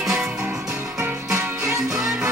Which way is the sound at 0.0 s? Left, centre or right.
Centre.